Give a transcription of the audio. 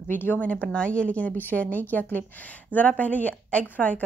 Video मैंने बनाई है लेकिन अभी शेयर नहीं किया क्लिप। ज़रा पहले ये एग फ्राई।